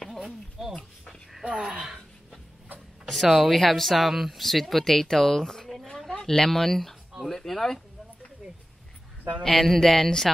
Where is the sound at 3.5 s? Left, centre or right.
Centre.